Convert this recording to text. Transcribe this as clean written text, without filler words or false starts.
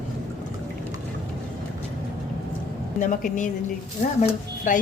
നമുക്കിനി ഇതിന്റെ നമ്മൾ ഫ്രൈ.